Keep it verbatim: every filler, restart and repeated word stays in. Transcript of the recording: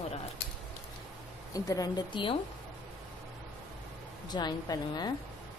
ஒரு ஆர்க். இது ரெண்டுத்தையும் ஜாயின் பண்ணுங்க.